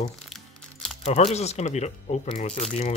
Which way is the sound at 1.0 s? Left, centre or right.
Left.